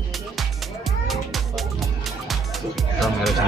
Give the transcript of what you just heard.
Ito, meron.